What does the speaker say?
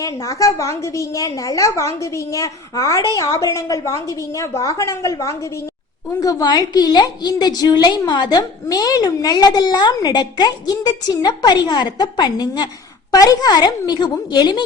நகை வாங்குவீங்க, நிலம் வாங்குவீங்க, ஆடை ஆபரணங்கள் வாங்குவீங்க, வாகனங்கள் வாங்குவீங்க. உங்க வாழ்க்கையில இந்த ஜூலை மாதம் மேலும் நல்லதெல்லாம் நடக்க இந்த சின்ன பரிகாரத்தை பண்ணுங்க. பரிகாரம் மிகவும் எளிமை.